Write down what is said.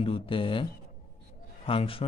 বিন্দুতে ফাংশন।